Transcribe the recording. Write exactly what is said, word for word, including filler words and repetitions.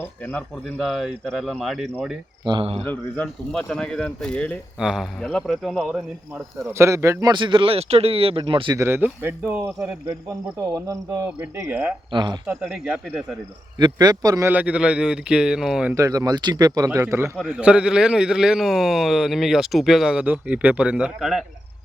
N R ಪುರದಿಂದ ಈ ತರ ಎಲ್ಲ ಮಾಡಿ ನೋಡಿ, ಹಾಂ ಹಾಂ ಇದ್ರಲ್ಲಿ ರಿಸಲ್ಟ್ ತುಂಬಾ ಚೆನ್ನಾಗಿದೆ ಅಂತ ಹೇಳಿ ಹಾಂ ಹಾಂ ಎಲ್ಲ ಪ್ರತಿಯೊಂದು ಅವರೇ ನಿಂತು ಮಾಡಿಸ್ತಾ ಇರೋದು. ಸರ್, ಇದು ಬೆಡ್ ಮಾಡಿಸಿದ್ರಲ್ಲ, ಎಷ್ಟು ಅಡಿಗೆ ಬೆಡ್ ಮಾಡಿಸಿದ್ದೀರಾ ಇದು? ಬೆಡ್ ಸರ್, ಇದು ಬೆಡ್ ಬಂದ್ಬಿಟ್ಟು ಒಂದೊಂದು ಬೆಡ್ಡಿಗೆ ಹಾಂ ಹತ್ತತ್ತಡಿ ಗ್ಯಾಪ್ ಇದೆ ಸರ್ ಇದು. ಇದು ಪೇಪರ್ ಮೇಲೆ ಹಾಕಿದ್ರಲ್ಲ, ಇದು ಇದಕ್ಕೆ ಏನು ಎಂತ ಹೇಳ್ತಾರೆ, ಮಲ್ಚಿಂಗ್ ಪೇಪರ್ ಅಂತ ಹೇಳ್ತಾರಲ್ಲ? ಪೇಪರ್ ಇದು. ಸರ್, ಇದ್ರಲ್ಲಿ ಏನು ಇದ್ರಲ್ಲಿ ಏನು ನಿಮಗೆ ಅಷ್ಟು ಉಪಯೋಗ ಆಗೋದು ಈ ಪೇಪರಿಂದ? ಕಳೆ.